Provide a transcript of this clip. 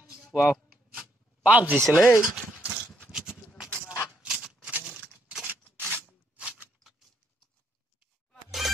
Wow. PUBG se le.